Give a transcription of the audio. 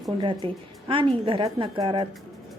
राहते आणि घरात नकारात्मक.